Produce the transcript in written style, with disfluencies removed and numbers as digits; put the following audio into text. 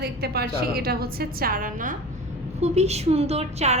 দেখতে পাচ্ছি এটা হচ্ছে 4 আনা, খুবই সুন্দর 4।